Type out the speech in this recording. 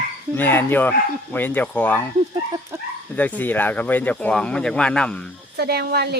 แม่นอยู่บ่เห็นเจ้าของจังซี่ล่ะครับบ่เห็นเจ้าของมันอยากมานำ แสดงว่า